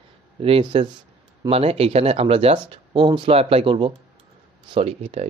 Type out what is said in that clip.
Resistance মানে এইখানে আমরা just Ohm's law apply করব। সরি, এটা।